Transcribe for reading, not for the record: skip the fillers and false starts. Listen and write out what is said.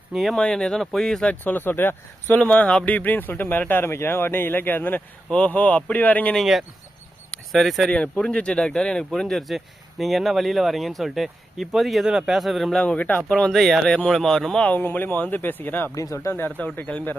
நீ ஏம்மா என்ன எதனா பொய் சாட்சி சொல்ல சொல்கிறியா, சொல்லுமா அப்படி இப்படின்னு சொல்லிட்டு மிரட்ட ஆரம்பிக்கிறாங்க. உடனே இலக்கியா இருந்துன்னு, ஓஹோ அப்படி வரீங்க நீங்கள், சரி சரி எனக்கு புரிஞ்சிச்சு டாக்டர், எனக்கு புரிஞ்சிருச்சு நீங்கள் என்ன வழியில் வரீங்கன்னு சொல்லிட்டு. இப்போதைக்கு எதுவும் நான் பேச விரும்பல உங்ககிட்ட, அப்புறம் வந்து யார் மூலமாக வரணுமோ அவங்க மூலியமாக வந்து பேசிக்கிறேன் அப்படின்னு சொல்லிட்டு அந்த இடத்த விட்டு கிளம்பிடுறாங்க.